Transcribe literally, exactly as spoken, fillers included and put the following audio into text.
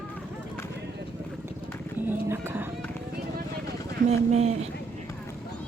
นี่นะคะ แม่แม่